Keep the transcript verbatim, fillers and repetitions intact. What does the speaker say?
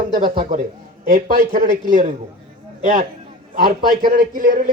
ব্যথা করে, এই পায়খানাটা ক্লিয়ার হইব এক। আর পায়খানাটা ক্লিয়ার হইলে।